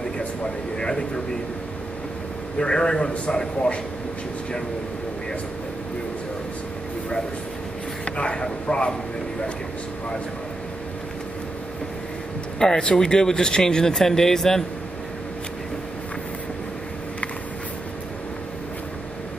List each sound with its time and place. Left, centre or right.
0.7 s a sound: centre
2.6 s a man's voice: left
8.0 s speech: left
12.5 s speech: centre